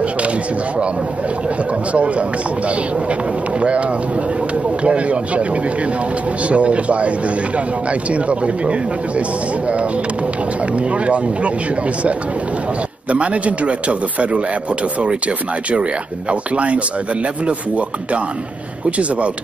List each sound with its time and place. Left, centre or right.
1.9 s a man's voice: right
4.8 s a man's voice: right
10.8 s a man's voice: right
13.1 s a man's voice: right